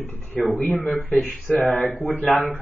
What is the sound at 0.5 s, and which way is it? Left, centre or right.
Speech, left.